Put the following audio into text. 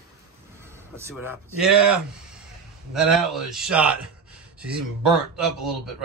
Let's see what happens. Yeah, that outlet is shot. She's even burnt up a little bit.